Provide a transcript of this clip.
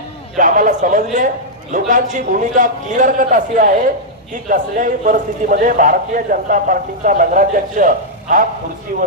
की आम्हाला समजले, लोकांची भूमिका क्लिअर कट अशी आहे की कसल्याही परिस्थितीमध्ये भारतीय जनता पार्टीचा नगराध्यक्ष हा खुर्चीवर.